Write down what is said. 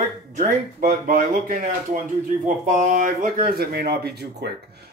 Quick drink, but by looking at 1, 2, 3, 4, 5 liquors, it may not be too quick.